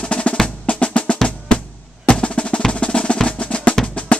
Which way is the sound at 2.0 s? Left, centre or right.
Left.